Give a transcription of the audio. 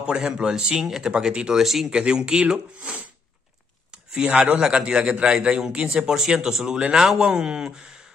Por ejemplo, el zinc, este paquetito de zinc que es de 1 kilo. Fijaros la cantidad que trae. Trae un 15% soluble en agua, un